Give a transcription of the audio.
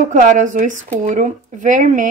Claro, azul escuro, vermelho.